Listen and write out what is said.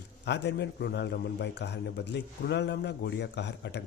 આ દરમિયાન કૃણાલ રમણભાઈ કહારને બદલે કૃણાલ નામના ગોળિયા કહાર અટક.